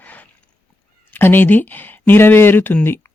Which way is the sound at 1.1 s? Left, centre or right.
Left.